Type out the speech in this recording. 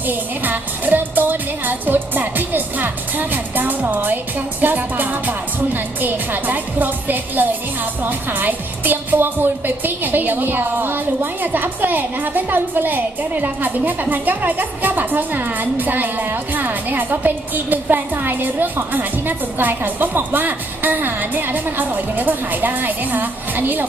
เองนะคะ เริ่มต้นนะคะชุดแบบที่ 1 ค่ะ 5,999 บาทเท่านั้นเองค่ะ ได้ครบเซตเลยนะคะ พร้อมขายเตรียมตัวคุณไปปิ้งอย่างเดียวก็พอ หรือว่าอยากจะอัปเกรดนะคะ เป็นเตาอินฟราเรดก็ในราคาเพียงแค่ 8,999 บาทเท่านั้น ใช่แล้วค่ะนะคะก็เป็นอีกหนึ่งแฟรนไชส์ในเรื่องของอาหารที่น่าสนใจค่ะต้องบอกว่าอาหารเนี่ยถ้ามันอร่อยยังไงก็ขายได้นะคะ อันนี้เรา